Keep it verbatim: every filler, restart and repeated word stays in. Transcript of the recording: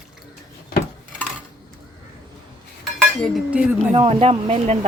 Edit ചെയ്ത്. ഓന്റെ അമ്മയല്ലേ.